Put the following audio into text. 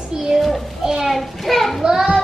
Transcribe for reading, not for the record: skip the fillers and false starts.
You and love.